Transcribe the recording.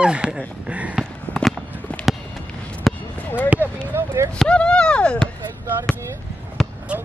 Hurry up, he ain't over there. Shut up. Okay, you got it then.